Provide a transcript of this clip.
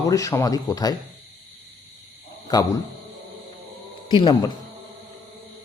বাবরের সমাধি কোথায়? কাবুল। 3 নম্বর।